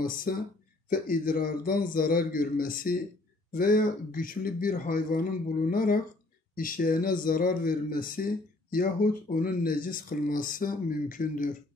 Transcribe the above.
Ve idrardan zarar görmesi veya güçlü bir hayvanın bulunarak işeyene zarar vermesi yahut onu necis kılması mümkündür.